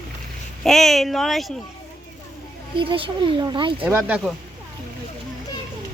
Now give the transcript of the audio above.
এই লড়াইস নি। এটা সব লড়াই। এবার দেখো।